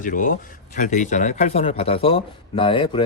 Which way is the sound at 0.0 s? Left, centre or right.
Left.